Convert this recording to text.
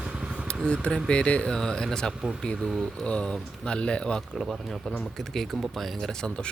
ഇത്രയും പേര് എന്നെ സപ്പോർട്ട് ചെയ്തു, നല്ല വാക്കുകൾ പറഞ്ഞു. അപ്പോൾ നമുക്കിത് കേൾക്കുമ്പോൾ ഭയങ്കര സന്തോഷം.